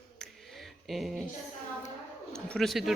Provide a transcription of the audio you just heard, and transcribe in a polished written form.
Prosedür.